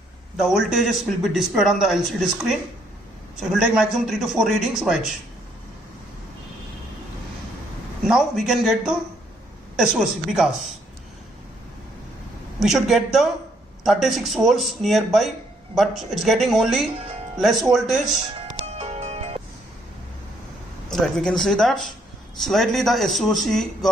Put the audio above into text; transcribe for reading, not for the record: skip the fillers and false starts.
The voltages will be displayed on the LCD screen. So it will take maximum 3 to 4 readings, right? Now we can get the SOC because we should get the 36 volts nearby, but it's getting only less voltage. Right, we can see that slightly the SOC got.